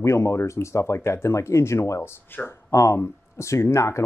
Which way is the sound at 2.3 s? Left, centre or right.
Left.